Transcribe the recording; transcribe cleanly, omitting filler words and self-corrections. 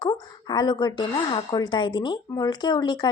ಆಲೂಗಡ್ಡೆನ ಹಾಕ್ಕೊಳ್ತಾ ಇದ್ದೀನಿ. ಮೊಳಕೆ ಹುರುಳಿಕಾಳು.